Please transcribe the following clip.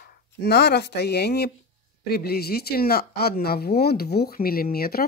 На расстоянии приблизительно 1-2 мм.